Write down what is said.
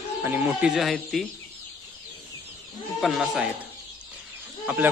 आणि मोठी जी आहेत ती 50 आहेत. आपल्या.